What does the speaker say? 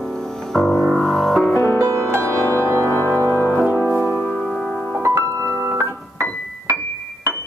(no speech)